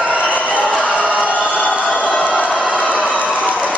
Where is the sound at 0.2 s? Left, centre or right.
Left.